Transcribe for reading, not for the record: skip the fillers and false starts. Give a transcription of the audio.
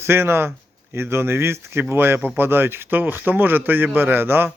Сина, і до невістки буває попадають. Хто може, то і бере, да?